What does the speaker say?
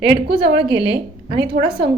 रेडकूजवळ गेले आणि थोडा.